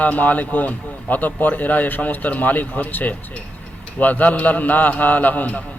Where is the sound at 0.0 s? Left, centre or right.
Left.